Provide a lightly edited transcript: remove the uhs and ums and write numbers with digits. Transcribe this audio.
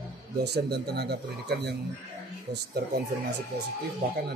Dosen dan tenaga pendidikan yang terkonfirmasi positif, bahkan.